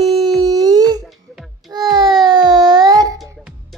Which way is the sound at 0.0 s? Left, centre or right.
Centre.